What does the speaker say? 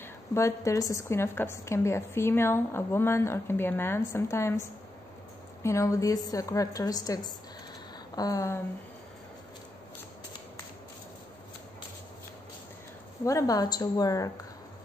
But there is this Queen of Cups. It can be a female, a woman, or it can be a man sometimes. You know, with these characteristics. What about your work?